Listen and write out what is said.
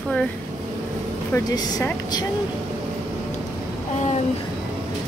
For this section. And